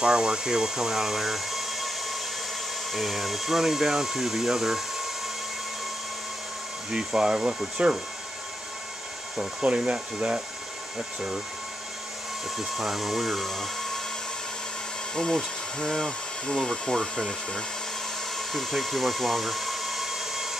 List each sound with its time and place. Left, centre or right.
0.0 s speech: centre
6.9 s speech: centre
9.8 s speech: right
12.5 s speech: centre
15.1 s speech: centre
18.3 s tools: centre